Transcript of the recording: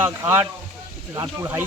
Ghat, Lalpur high.